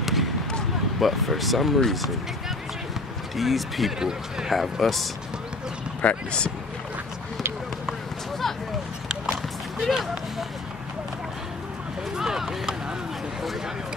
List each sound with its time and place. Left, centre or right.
0.0 s basketball bounce: centre
0.9 s speech: centre
3.3 s speech: centre
6.0 s speech: left
9.8 s run: centre
12.2 s a sound: centre